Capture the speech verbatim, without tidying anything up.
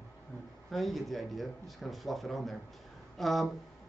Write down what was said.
Now you get the idea. You just kind of fluff it on there. Um,